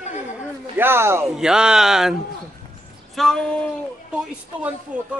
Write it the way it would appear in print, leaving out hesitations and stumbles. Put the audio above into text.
Yo! Yan. So, 2 is to 1 po to.